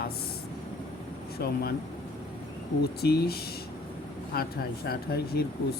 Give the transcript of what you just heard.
5 সমান 25 28, 28-এর 25।